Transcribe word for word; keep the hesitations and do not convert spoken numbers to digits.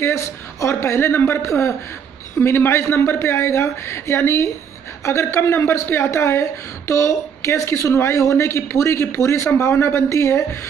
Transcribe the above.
Case और पहले number minimise number पे आएगा, यानी अगर कम नंबर्स पे आता है तो केस की सुनवाई होने की पूरी की पूरी संभावना बनती है।